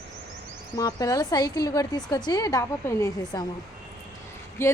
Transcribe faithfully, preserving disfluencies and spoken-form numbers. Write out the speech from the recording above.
మా పిల్లల సైకిళ్ళు కూడా తీసుకొచ్చి డాబా పైన వేసేసాము.